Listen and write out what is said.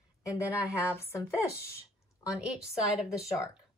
And then I have some fish on each side of the shark.